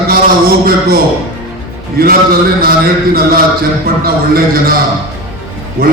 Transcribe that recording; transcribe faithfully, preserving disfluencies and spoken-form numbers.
ಸರ್ಕಾರ ಹೋಗ್ಬೇಕು. ಇರೋದ್ರಲ್ಲಿ ನಾನು ಹೇಳ್ತೀನಲ್ಲ, ಚನ್ನಪಟ್ಟಣ ಒಳ್ಳೆ ಜನ.